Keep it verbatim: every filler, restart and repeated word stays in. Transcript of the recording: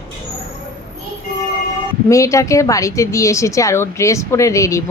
মেয়েটাকে বাড়িতে দিয়ে এসেছে আর ও ড্রেস পরে রেডি।